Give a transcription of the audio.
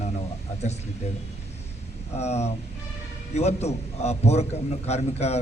ನಾವು ಆಚರಿಸಲಿದ್ದೇವೆ. ಇವತ್ತು ಪೌರ ಕಾರ್ಮಿಕ.